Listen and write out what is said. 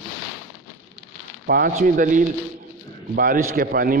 पांचवी दलील बारिश के पानी।